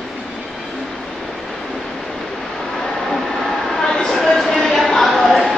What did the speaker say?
Ai, deixa eu ver onde minha amiga tá agora.